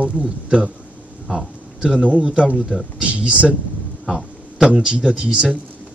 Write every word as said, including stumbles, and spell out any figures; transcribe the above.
路的，好，这个农路道路的提升，好，等级的提升。